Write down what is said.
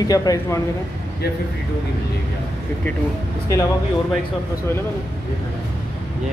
क्या price demand करें? ये 52 की मिल जाएगी आपको। 52। इसके अलावा कोई और बाइक्स आपके पास अवेलेबल है? ये।